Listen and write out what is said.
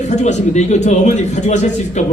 가져가시면 돼. 이거 저 어머니 가져가실 수 있을까?